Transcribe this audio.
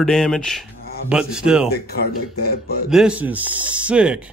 Damage, but still. Thick card like that, but this is sick.